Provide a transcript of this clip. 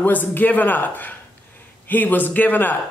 Was given up. He was given up.